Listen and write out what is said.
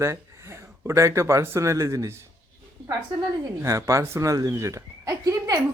দেয়, ওটা একটা পার্সোনালি জিনিস। পার্সোনালি জিনিস। হ্যাঁ, পার্সোনাল জিনিস এটা। ক্রিম দেয়।